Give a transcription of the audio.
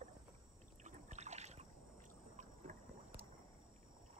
(no speech)